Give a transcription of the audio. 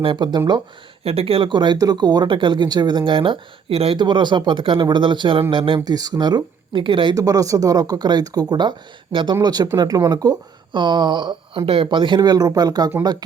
నేపథ్యంలో ఎట్టకేలకు రైతులకు ఊరట కలిగించే విధంగా అయినా ఈ రైతు భరోసా పథకాన్ని విడుదల చేయాలని నిర్ణయం తీసుకున్నారు. ఇక ఈ రైతు భరోసా ద్వారా ఒక్కొక్క రైతుకు కూడా గతంలో చెప్పినట్లు మనకు అంటే 15,000 రూపాయలు కాకుండా.